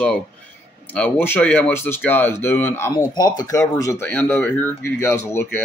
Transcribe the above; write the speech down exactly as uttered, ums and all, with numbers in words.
So uh, we'll show you how much this guy is doing. I'm gonna pop the covers at the end of it here, give you guys a look at it.